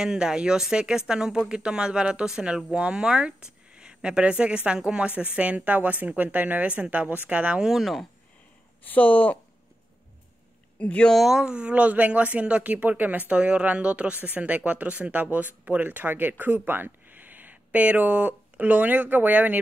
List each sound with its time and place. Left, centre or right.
0.0 s speech: centre
5.8 s speech: right
7.6 s speech: centre
8.8 s speech: left
10.8 s speech: left
11.1 s speech: centre; by 19.6 s right